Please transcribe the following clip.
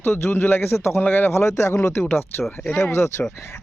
তো June July গেছে, তখন লাগাইলে ভালো হতো, এখন লতি উঠাচ্ছ, এটা বোঝাচ্ছ।